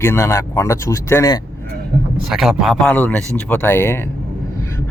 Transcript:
నా కొండ చూస్తేనే సకల పాపాలు నశించిపోతాయి.